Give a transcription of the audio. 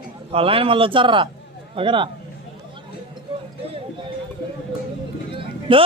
వాళ్ళ ఆయన మళ్ళీ వచ్చారా? పగరా.